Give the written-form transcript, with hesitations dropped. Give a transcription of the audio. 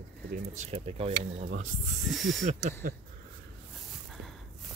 Probeer met de schep, ik hou je hengel al vast.